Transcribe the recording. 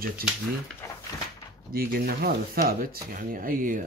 جت D، D قلنا هذا ثابت، يعني اي.